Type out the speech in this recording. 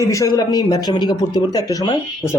এই বিষয়গুলো আপনি ম্যাথমেটিকা পড়তে পড়তে একটা সময় বুঝতে।